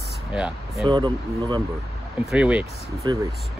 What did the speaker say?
Yeah. 3rd of November. In 3 weeks. In 3 weeks.